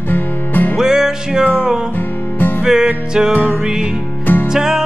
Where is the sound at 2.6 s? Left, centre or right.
Centre.